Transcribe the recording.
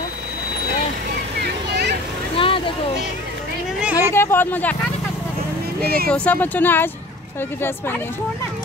यहाँ देखो, नवी का बहुत मजा। ये देखो सब बच्चों ने आज कल की ड्रेस पहनी है।